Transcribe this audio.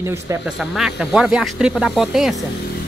Pneu step dessa máquina. Bora ver as tripas da potência.